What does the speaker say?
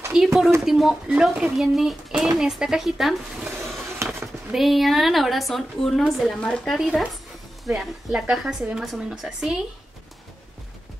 Y por último, lo que viene en esta cajita. Vean, ahora son unos de la marca Adidas. Vean, la caja se ve más o menos así.